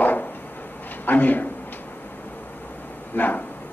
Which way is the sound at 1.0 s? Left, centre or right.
Left.